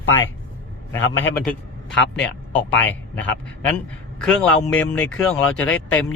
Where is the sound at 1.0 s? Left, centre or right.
Left.